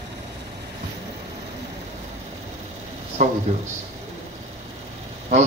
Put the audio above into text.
Salve Deus.